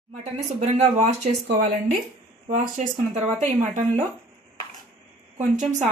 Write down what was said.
మటన్ని శుభ్రంగా వాష్ చేసుకోవాలండి. వాష్ చేసుకున్న తర్వాత ఈ మటన్లో కొంచెం